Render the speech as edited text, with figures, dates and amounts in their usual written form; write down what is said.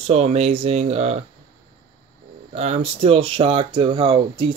So amazing. I'm still shocked of how detailed.